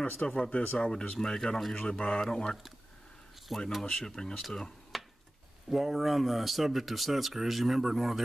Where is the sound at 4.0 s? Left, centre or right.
Centre.